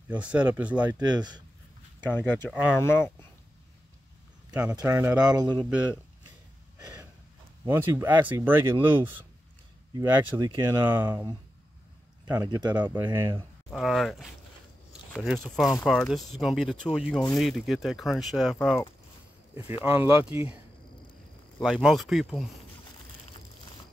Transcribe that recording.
Your setup is like this. Kind of got your arm out. Kind of turn that out a little bit. Once you actually break it loose, you actually can kind of get that out by hand. All right, so here's the fun part. This is gonna be the tool you're gonna need to get that crankshaft out. If you're unlucky, like most people,